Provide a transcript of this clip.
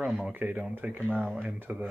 Room, okay, don't take them out into the